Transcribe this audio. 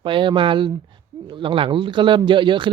ไปมา หลังๆก็เริ่มเยอะๆขึ้น